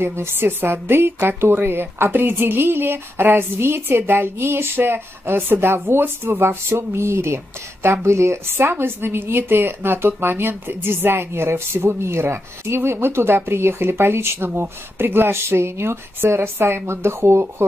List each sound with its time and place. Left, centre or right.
0.0 s a woman's voice: right